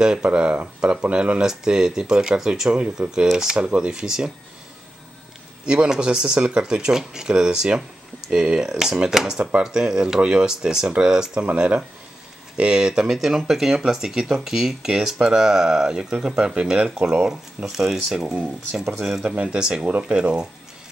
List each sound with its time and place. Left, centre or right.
0.2 s speech: right
1.4 s speech: centre
5.7 s speech: centre
13.1 s speech: centre
17.6 s speech: centre
18.2 s speech: right
18.9 s speech: centre
19.3 s speech: right